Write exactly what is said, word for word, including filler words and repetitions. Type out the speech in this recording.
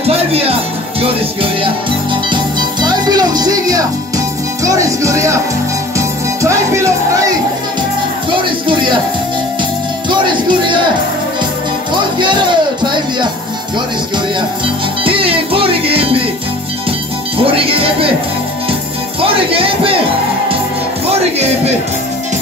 Taim ya, God is good ya. Taim bilong sing ya, God is good ya. Taim bilong pray, God is good ya. God is good ya. Olgeta taim ya, God is good ya. God i happy. God i happy. God i happy. God i happy.